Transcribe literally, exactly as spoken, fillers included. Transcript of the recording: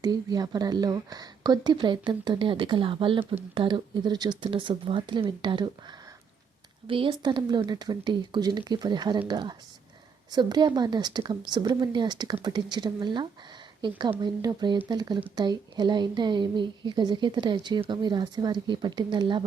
వ్యాపారాల్లో కొద్ది ప్రయత్నంతోనే అధిక లాభాలను పొందుతారు. ఎదురు చూస్తున్న శుభవార్తలు వింటారు. వ్యయస్థానంలో ఉన్నటువంటి కుజునికి పరిహారంగా సుబ్రహ్మణ్యాష్టకం సుబ్రహ్మణ్యాష్టకం పఠించడం వల్ల ఇంకా ఎన్నో ప్రయత్నాలు కలుగుతాయి. ఎలా అయినా ఏమి ఈ గజకేత రాజయోగం ఈ రాశి వారికి పట్టిందల్లా.